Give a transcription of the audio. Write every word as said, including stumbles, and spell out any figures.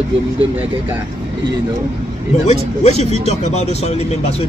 You know. But which which if you talk about those family members wey.